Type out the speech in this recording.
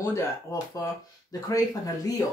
Moeder of de Kreeft van een Leo.